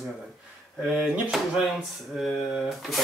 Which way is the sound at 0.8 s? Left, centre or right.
Centre.